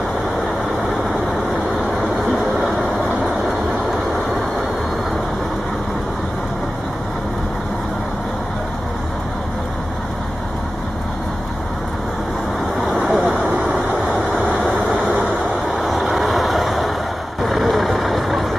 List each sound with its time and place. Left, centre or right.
3.0 s vehicle: right
12.9 s vehicle: right
14.3 s vehicle: right
15.8 s vehicle: centre